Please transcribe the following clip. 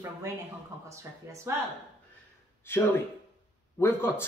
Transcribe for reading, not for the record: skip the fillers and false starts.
From Weinan Hong Kong Golf Trophy as well. Shirley, we've got